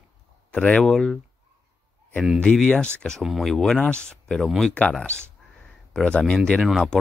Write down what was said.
trébol, endivias, que son muy buenas, pero muy caras. Pero también tienen un aporte.